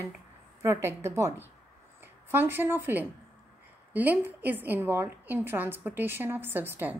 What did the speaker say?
Protect the body. Function of lymph. Lymph is involved in transportation of substance.